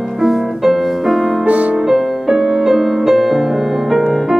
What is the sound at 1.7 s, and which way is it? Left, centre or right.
Music, centre.